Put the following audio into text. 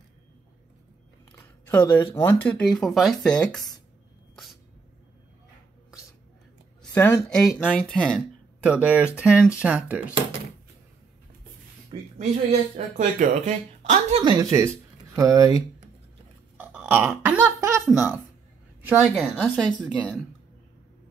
So there's 1, 2, 3, 4, 5, 6, 7, 8, 9, 10. So there's 10 chapters. Make sure you guys are quicker, okay? I'm 10 languages. Okay. I'm not fast enough. Try again. Let's try this again.